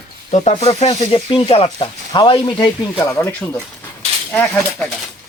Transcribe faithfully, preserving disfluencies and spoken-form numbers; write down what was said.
তো তারপরে ফ্রেন্ডস, এই যে পিঙ্ক কালারটা, হাওয়াই মিঠাই পিঙ্ক কালার, অনেক সুন্দর, এক হাজার টাকা।